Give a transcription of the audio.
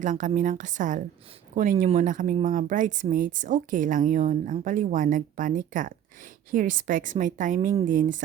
Lang kami ng kasal. Kunin niyo muna kaming mga bridesmaids, okay lang yon, ang paliwanag pa ni Kat. He respects my timing din sa